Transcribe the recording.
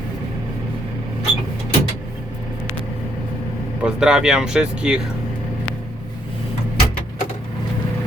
Pozdrawiam wszystkich.